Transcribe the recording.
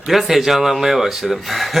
Biraz heyecanlanmaya başladım.